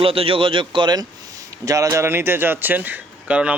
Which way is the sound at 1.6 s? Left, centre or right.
Right.